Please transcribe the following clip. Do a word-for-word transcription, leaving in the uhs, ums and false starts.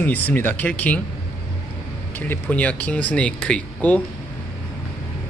있습니다. 캘킹, California king snake 있고.